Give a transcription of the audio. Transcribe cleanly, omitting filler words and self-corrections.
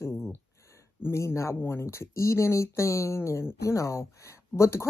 To me not wanting to eat anything, and you know, but the